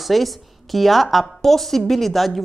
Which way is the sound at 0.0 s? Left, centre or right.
Centre.